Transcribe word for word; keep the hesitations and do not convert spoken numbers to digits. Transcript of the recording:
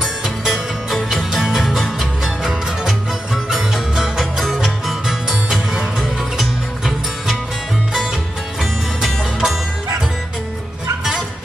(no speech)